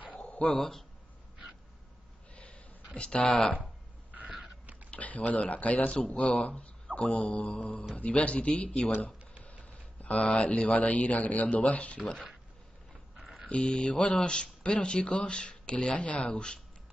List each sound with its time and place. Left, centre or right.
0.2 s dog: left
0.5 s speech: centre
2.3 s snort: left
3.2 s speech: left
4.9 s speech: left
9.7 s speech: left
13.5 s speech: left